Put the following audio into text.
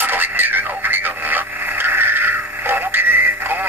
Richtig schön aufgegangen, ne? Okay, gut.